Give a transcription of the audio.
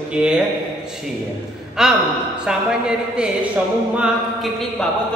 શકીએ છીએ. આમ સામાન્ય રીતે સમૂહમાં કેટલીક બાબતો.